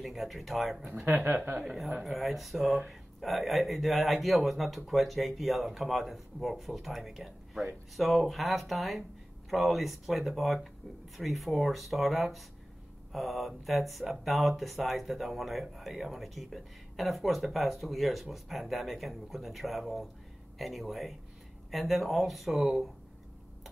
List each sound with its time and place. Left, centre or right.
0.0 s speech: centre
1.0 s speech: right
1.6 s speech: centre